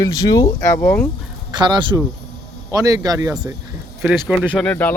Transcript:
শু এবং খারাসু অনেক গাড়ি আছে ফ্রেশ কন্ডিশনে। ডালা।